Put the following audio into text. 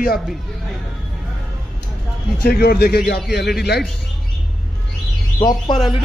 आप भी पीछे की ओर देखेंगे आपकी LED lights, proper LED।